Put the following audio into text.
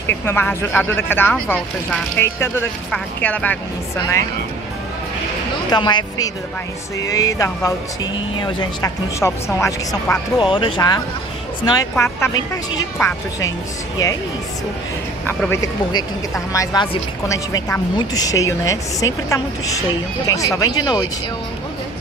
Porque a Duda quer dar uma volta já. Eita, Duda, que faz aquela bagunça, né? Tamo refri, Duda, pra gente ir dar uma voltinha. Hoje a gente tá aqui no shopping, acho que são 4 horas já. Se não é 4, tá bem pertinho de 4, gente. E é isso. Aproveita que o Burger King tava mais vazio, porque quando a gente vem tá muito cheio, né? Sempre tá muito cheio, porque a gente só vem de noite. Eu amo Burger.